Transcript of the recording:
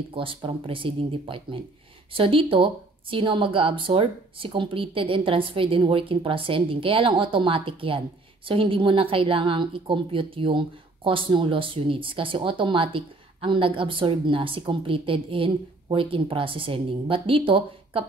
Cost from preceding department. So dito, sino mag-absorb? Si completed and transferred and work in process ending. Kaya lang automatic yan. So hindi mo na kailangang i-compute yung cost ng lost units kasi automatic ang nag-absorb na si completed and work in process ending. But dito, kapag